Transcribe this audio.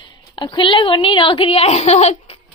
खुले कोनी नौकरी आला।